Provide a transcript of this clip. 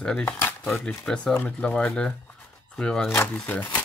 Ehrlich, deutlich besser mittlerweile. Früher waren immer diese.